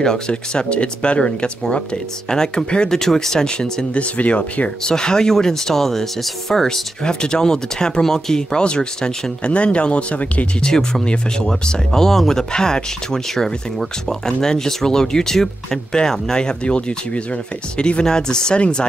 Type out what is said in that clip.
Redux, except it's better and gets more updates. And I compared the two extensions in this video up here. So how you would install this is first, you have to download the TamperMonkey browser extension and then download 7KT Tube from the official website, along with a patch to ensure everything works well. And then just reload YouTube, and bam, now you have the old YouTube user interface. It even adds a settings